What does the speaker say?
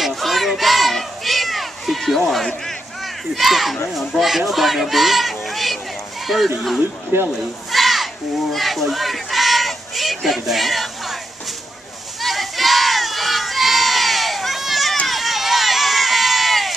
Over about 6 yards. Here's second down, brought down by number 30, Luke Kelly for Clayton. Second down.